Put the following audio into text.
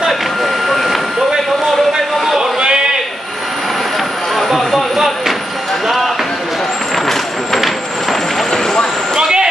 Don't wait, no more, don't wait, no more. Don't wait. Come on, come on, come on. Come on.